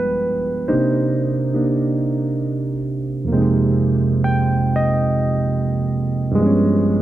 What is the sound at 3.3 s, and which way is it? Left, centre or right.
Music, centre.